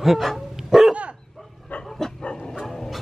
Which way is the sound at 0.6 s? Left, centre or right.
Centre.